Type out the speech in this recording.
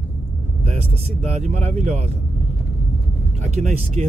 Desta cidade maravilhosa. Aqui na esquerda.